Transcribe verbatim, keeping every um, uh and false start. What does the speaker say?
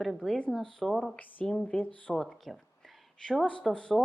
приблизно сорок сім відсотків. Що стосовно